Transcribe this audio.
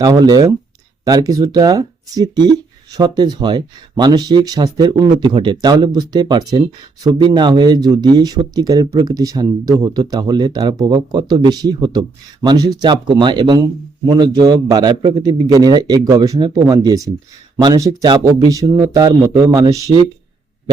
তাহলে তার কিছুটা স্মৃতি সতেজ হয়, মানসিক স্বাস্থ্যের উন্নতি ঘটে। তাহলে বুঝতে পারছেন, ছবি না হয়ে যদি সত্যিকারের প্রকৃতির সান্নিধ্য হতো তাহলে তার প্রভাব কত বেশি হতো। মানসিক চাপ কমায় এবং মনোযোগ বাড়ায়। প্রকৃতি বিজ্ঞানীরা এক গবেষণায় প্রমাণ দিয়েছেন, মানসিক চাপ ও বিষণ্ণতার মতো মানসিক।